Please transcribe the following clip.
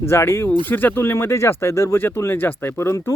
जाडी उशीरच्या तुलनेमध्ये जास्त आहे, दरबच्या तुलनेत जास्त आहे, परंतु.